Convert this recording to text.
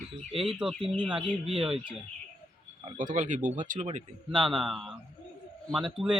এই তো 3 দিন আগেই বিয়ে হয়েছে। আর গতকাল কি বৌভাত ছিল বাড়িতে? না না, মানে তুলে।